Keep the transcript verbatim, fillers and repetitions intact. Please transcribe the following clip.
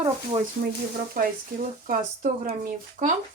сорок восьмий європейський, легка сто грамівка.